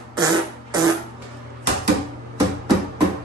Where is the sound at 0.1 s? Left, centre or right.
Centre.